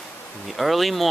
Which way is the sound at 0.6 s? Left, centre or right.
Centre.